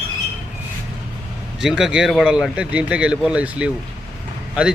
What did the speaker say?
జింక గేర్ పడాలంటే దీంట్లోకి వెళ్ళిపోవాలి ఈ స్లీవ్. అది.